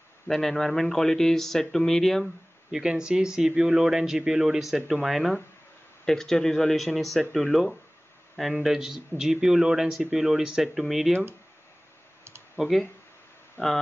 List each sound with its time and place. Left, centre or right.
0.3 s speech: centre
2.7 s speech: centre
12.5 s speech: centre
13.6 s speech: left